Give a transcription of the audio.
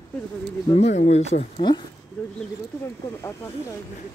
Ils ont pas mis des bateaux. Mai yango eza, hein? Ils auraient dû mettre des bateaux même comme à Paris là.